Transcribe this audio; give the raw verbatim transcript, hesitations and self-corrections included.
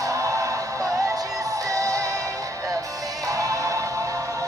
What you say of me.